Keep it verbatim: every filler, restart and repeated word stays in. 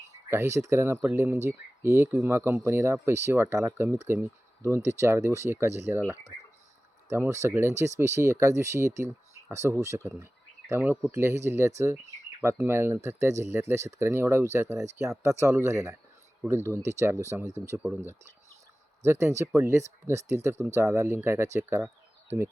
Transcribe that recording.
काही शेतकऱ्यांना पडले म्हणजे एक विमा कंपनीला पैसे वाटायला कमीत कमी दोन ते चार दिवस एका जिल्ह्याला लागतात. त्यामुळे सगळ्यांचेच पैसे एकाच दिवशी येतील असं होऊ शकत नाही. त्यामुळं कुठल्याही जिल्ह्याचं बातमी आल्यानंतर त्या जिल्ह्यातल्या शेतकऱ्यांनी एवढा विचार करायचा की आत्ता चालू झालेला आहे, पुढील दोन ते चार दिवसामध्ये तुमचे पडून जातील. जर त्यांचे पडलेच नसतील तर तुमचा आधार लिंक आहे का चेक करा. तुम्ही.